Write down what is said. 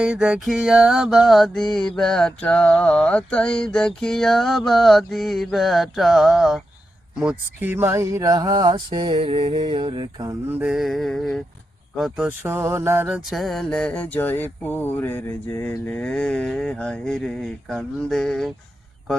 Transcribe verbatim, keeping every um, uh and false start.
দেখিয়া বাদি বেটা, তাই দেখিয়া বাদি বেটা, মুচকি মাইরা হাসে রে ওর কান্দে। কত সোনার ছেলে জয়পুরের জেলে, হায় রে কান্দে।